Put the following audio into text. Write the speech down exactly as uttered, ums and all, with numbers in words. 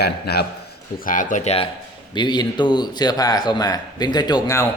กันนะครับ ลูกค้าก็จะ built-in ตู้เสื้อผ้าเข้ามา เป็นกระจกเงา